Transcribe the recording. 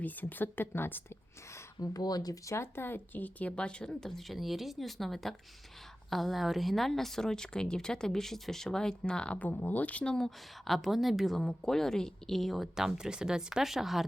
815. Бо дівчата, ті, які я бачу, ну там, звичайно, є різні основи, так? Але оригінальна сорочка, і дівчата більшість вишивають на або молочному, або на білому кольорі. І от там 321 гарна.